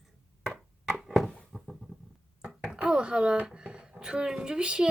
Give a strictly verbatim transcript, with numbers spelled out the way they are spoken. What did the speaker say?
Allah Allah. Turuncu bir şey.